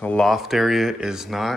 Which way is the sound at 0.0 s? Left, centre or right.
Centre.